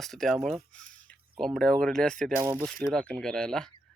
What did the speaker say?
असतो, त्यामुळं कोंबड्या वगैरे लय असते, त्यामुळे बसली राखण करायला.